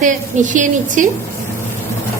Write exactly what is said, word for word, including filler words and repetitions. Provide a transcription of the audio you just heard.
মিশিয়ে নিচ্ছি।